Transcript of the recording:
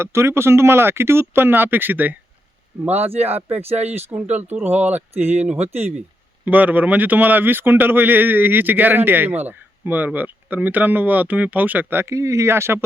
तुरीपासून तुम्हाला किती उत्पन्न अपेक्षित आहे? माझी अपेक्षा 20 क्विंटल तूर व्हावं लागते ही आणि होती बी. बरं बरं म्हणजे तुम्हाला 20 क्विंटल होईल हीची गॅरंटी आहे? मला. बरं बरं तर मित्रांनो, तुम्ही पाहू शकता की ही अशा.